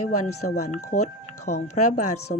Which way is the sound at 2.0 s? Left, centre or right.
Left.